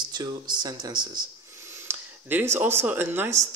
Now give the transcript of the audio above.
Two sentences. There is also a nice